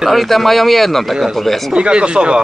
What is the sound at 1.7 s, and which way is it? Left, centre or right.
Speech, right.